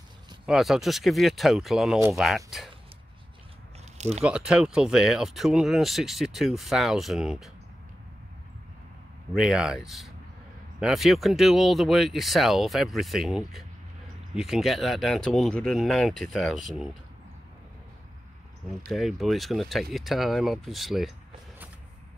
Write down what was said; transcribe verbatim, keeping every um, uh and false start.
Right, I'll just give you a total on all that. We've got a total there of two hundred sixty-two thousand reais. Now, if you can do all the work yourself, everything, you can get that down to one hundred ninety thousand. Okay, but it's gonna take you time, obviously.